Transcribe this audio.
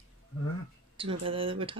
Don't know whether they would.